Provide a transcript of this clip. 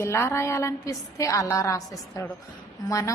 ఎలా రాయాలనిపిస్తే అలా రాసేస్తాడు. మనం.